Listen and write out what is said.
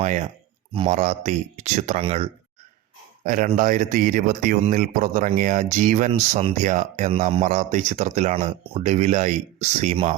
മറാത്തി ചിത്രങ്ങൾ. 2021-ൽ പുറത്തിറങ്ങിയ ജീവൻ സന്ധ്യ എന്ന മറാത്തി ചിത്രത്തിലാണ് ഒടുവിലായി സീമ.